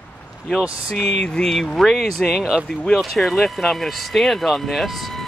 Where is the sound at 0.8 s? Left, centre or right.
Centre.